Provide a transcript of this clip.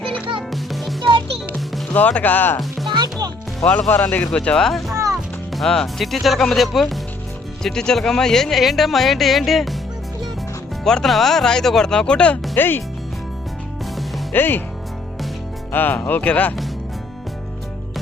తోటకా? కోళ్ళ ఫారం దగ్గరికి వచ్చావా? చిట్టి చిలకమ్మ చెప్పు. చిట్టి చిలకమ్మ ఏంటమ్మా, ఏంటి ఏంటి కొడుతున్నావా? రాయితో కొడుతున్నావా? కొట్టు. ఏయ్ ఏయ్, ఓకే రా.